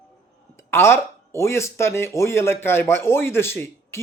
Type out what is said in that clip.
আর ওই স্থানে, ওই এলাকায় বা ওই দেশে কি।